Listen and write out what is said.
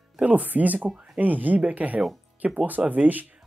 Pelo físico Henri Becquerel, que por sua vez